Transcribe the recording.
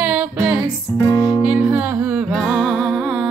Helpless in her arms.